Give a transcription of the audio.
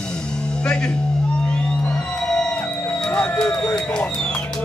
Thank you. 1, 2, 3, 4.